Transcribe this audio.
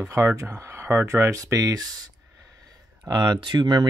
Hard drive space, two memory